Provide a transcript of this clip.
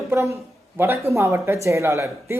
விழுப்புரம் வடக்கு மாவட்ட செயலாளர் தி.